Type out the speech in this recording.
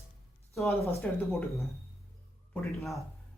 So அதை first எடுத்து போட்டுக்கோங்க. போட்டுட்டிங்களா?